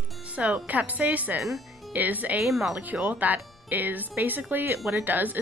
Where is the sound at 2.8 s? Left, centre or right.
Right.